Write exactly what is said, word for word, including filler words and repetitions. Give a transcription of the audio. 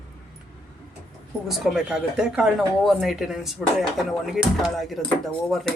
ಕೂಗಿಸ್ಕೊಬೇಕಾಗುತ್ತೆ. ಕಾಳನ್ನ over night ನೆನೆಸ್ಬಿಟ್ರೆ, ಯಾಕಂದರೆ ಒಣಗಿದ ಕಾಳಾಗಿರೋದ್ರಿಂದ ಓವರ್ ನೈಟ್.